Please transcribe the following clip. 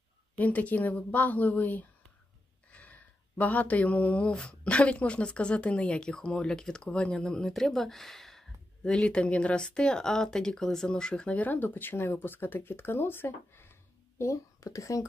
Він такий невибагливий, багато йому умов, навіть можна сказати, ніяких умов для квіткування не треба. Літом він росте, а тоді, коли заношу їх на віранду, починаю випускати квітконоси і потихеньку.